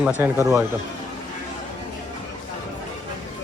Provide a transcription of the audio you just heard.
Send કરવું હોય તો.